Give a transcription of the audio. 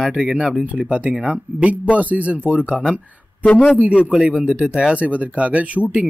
Matter என்ன அப்படின்னு சொல்லி பார்த்தீங்கன்னா, Bigg Boss season 4க்கான promo வீடியோக்களை வந்துட்டு தயார் செய்வதற்காக ஷூட்டிங்.